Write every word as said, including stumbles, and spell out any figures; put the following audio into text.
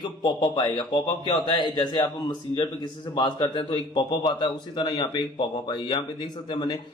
Popup आएगा। Popup क्या होता है, जैसे आप मैसेंजर पे किसी से बात करते हैं तो एक पॉपअप आता है, उसी तरह यहाँ पे एक पॉपअप आएगा। यहाँ पे देख सकते हैं मैंने।